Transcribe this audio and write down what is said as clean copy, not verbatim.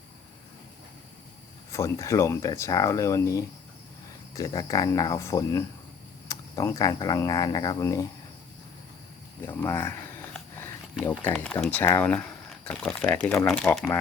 ฝนถล่มแต่เช้าเลยวันนี้ เกิดอาการหนาวฝน ต้องการพลังงานนะครับวันนี้ เดี๋ยวมา เหนียวไก่ตอนเช้านะกับกาแฟที่กำลังออกมา